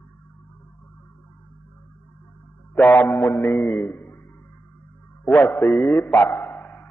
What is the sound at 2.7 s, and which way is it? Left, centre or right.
Speech, left.